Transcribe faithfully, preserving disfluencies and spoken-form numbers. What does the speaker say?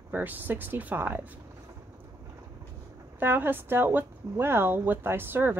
Verse sixty-five. Thou hast dealt with well with thy servant.